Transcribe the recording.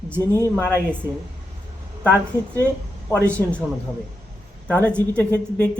যিনি মারা গেছেন তার ক্ষেত্রে ওয়ারিশান সনদ হবে। তাহলে জীবিত ক্ষেত্রে ব্যক্তি।